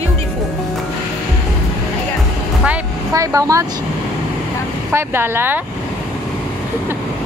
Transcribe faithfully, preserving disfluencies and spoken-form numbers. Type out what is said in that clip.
Beautiful. Five, five how much? Five dollar?